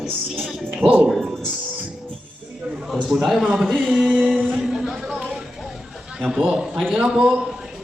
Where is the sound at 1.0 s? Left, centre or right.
Centre.